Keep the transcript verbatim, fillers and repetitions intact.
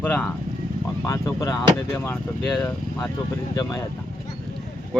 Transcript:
છોકરા, પાંચ છોકરા, અમે બે માણસો, બે પાંચ છોકરી જમાઈ હતા.